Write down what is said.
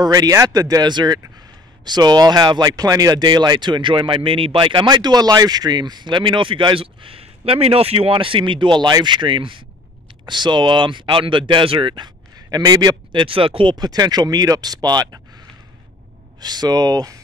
Already at the desert, so I'll have like plenty of daylight to enjoy my mini bike. I might do a live stream. Let me know if you want to see me do a live stream. So out in the desert, and maybe it's a cool potential meetup spot. So.